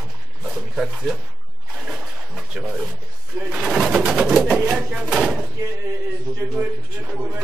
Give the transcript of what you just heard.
Na tą ich akcję? Niech działają. Ja chciałbym wszystkie szczegóły.